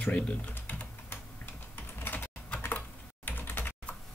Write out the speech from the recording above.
Traded.